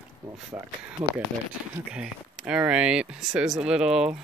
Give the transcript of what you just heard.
Well, fuck. We'll get it. Okay. All right. So there's a little